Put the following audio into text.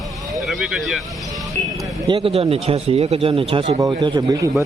1086, 1086 ભાવ થયો છે. બીટી.